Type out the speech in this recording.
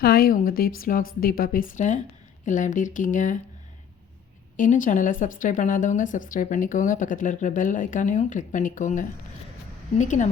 Hi, உங்கள் தீப்ஸ் vlogs Deepa பேசுகிறேன். எல்லாம் எப்படி இருக்கீங்க? இன்னும் சேனலை சப்ஸ்கிரைப் பண்ணாதவங்க சப்ஸ்கிரைப் பண்ணிக்கோங்க. பக்கத்தில் இருக்கிற பெல் ஐக்கானையும் கிளிக் பண்ணிக்கோங்க. இன்றைக்கி நம்ம